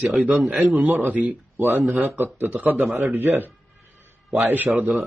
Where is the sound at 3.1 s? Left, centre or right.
Right.